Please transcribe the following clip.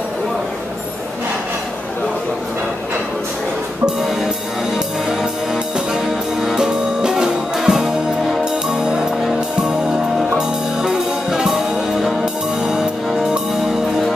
(no speech)